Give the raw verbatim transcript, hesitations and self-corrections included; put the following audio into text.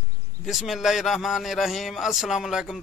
बिस्मिल्लाहिर्रहमानिर्रहीम। अस्सलाम वालेकुम।